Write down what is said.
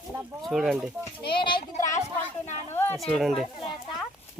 చూడండి. నేనైతే రాసుకుంటున్నాను. చూడండి.